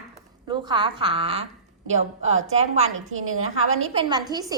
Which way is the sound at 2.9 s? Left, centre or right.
Right.